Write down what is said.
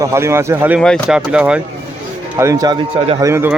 হালিম আছে, হালিম ভাই চা পিলা ভাই, হালিম চা দিচ্ছে। আচ্ছা হালিমের দোকান।